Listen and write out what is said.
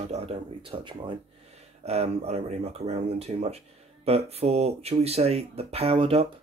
I don't really touch mine. I don't really muck around with them too much. But for, shall we say, the powered up